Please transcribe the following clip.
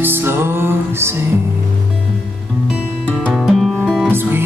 Slowly sing.